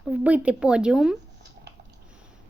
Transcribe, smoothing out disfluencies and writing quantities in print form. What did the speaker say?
Вбити подіум.